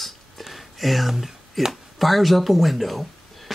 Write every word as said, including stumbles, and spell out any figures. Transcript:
And it fires up a window.